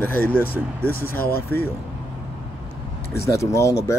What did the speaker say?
Hey, listen, this is how I feel. There's nothing wrong or bad.